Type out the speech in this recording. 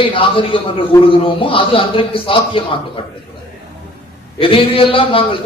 நாகரிகம் என்று கூறுகிறோமோ அது அன்றைக்கு சாத்தியமாக்கப்பட்டிருக்கிறது. எதையெல்லாம் நாங்கள்